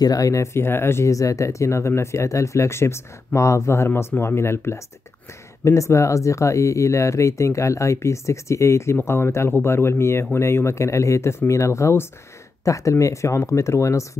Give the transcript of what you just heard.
رأينا فيها أجهزة تأتينا ضمن فئة ال flagships مع ظهر مصنوع من البلاستيك. بالنسبة أصدقائي إلى ال rating ال IP68 لمقاومة الغبار والمياه، هنا يمكن الهاتف من الغوص تحت الماء في عمق 1.5 متر.